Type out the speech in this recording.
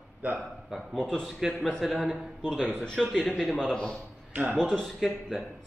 Да. Bak motosiklet mesela hani burada göster. Şu diyelim benim arabam. Ha. Motosikletle.